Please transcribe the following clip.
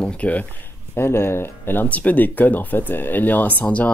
Donc elle a un petit peu des codes en fait. C'est on dirait.